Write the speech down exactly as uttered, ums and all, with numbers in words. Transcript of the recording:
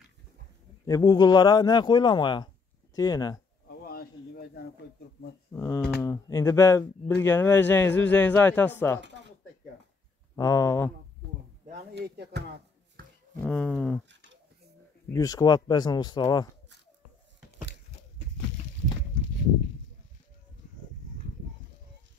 E bu uğullara ne qo'yilama? Tiyene. Ava ana şimdi vajani qo'yib turibmiz. Endi ben bilgani vajingizni o'zingiz aytasizlar. Ha. Yani ikki qanot. Hmm. Güç kuvvet bersin ustalar.